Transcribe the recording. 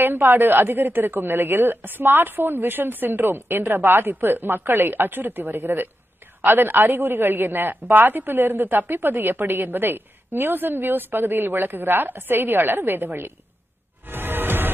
பயன்பாடு அதிகரித்திருக்கும் நிலையில் smart phone vision syndrome என்ற பாதிப்பு மக்களை அச்சுறுத்தி வருகிறது. அதன் அறிகுறிகள் என்ன, பாதிப்பிலிருந்து தப்பிப்பது எப்படி என்பதை news and views பகுதியில் விளக்குகிறார் செய்தியாளர் வேதவள்ளி.